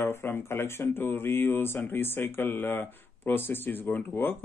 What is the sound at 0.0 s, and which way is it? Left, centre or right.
Speech, left.